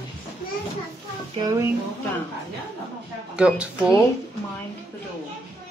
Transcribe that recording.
Going down. Go up to 4. Please mind the door.